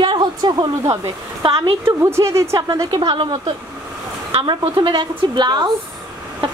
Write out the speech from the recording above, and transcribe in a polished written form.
আর হচ্ছে হলুদ হবে। তো আমি একটু বুঝিয়ে দিচ্ছি আপনাদেরকে ভালো মতো। আমরা প্রথমে দেখাচ্ছি ব্লাউজ।